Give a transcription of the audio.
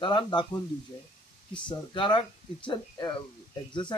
सरकारान दाखोवन दिवचें की सरकाराक it's an exercise.